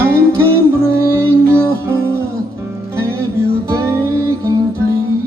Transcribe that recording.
Time can break your heart, have you begging please.